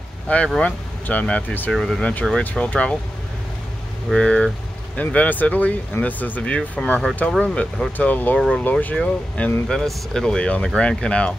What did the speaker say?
Hi everyone, John Matthews here with Adventure Awaits World Travel. We're in Venice, Italy, and this is the view from our hotel room at Hotel L'Orologio in Venice, Italy on the Grand Canal.